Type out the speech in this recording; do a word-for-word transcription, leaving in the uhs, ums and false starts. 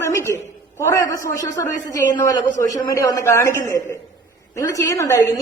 ശ്രമിക്ക്. കുറെയൊക്കെ social service ചെയ്യുന്ന പോലൊക്കെ സോഷ്യൽ മീഡിയ വന്ന് കാണിക്കുന്നതല്ലേ നിങ്ങൾ ചെയ്യുന്നുണ്ടായിരിക്കും.